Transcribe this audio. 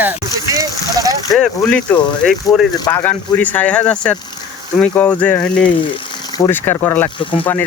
এ ভুলি তো, এই পরে বাগান পুরি ছাই হয়ে যাচ্ছে, আর তুমি কও যে হইলে পরিষ্কার করা লাগতো কোম্পানির।